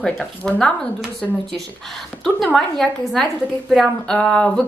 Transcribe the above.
Вона мене дуже сильно тішить. Тут немає ніяких, знаєте, таких прям.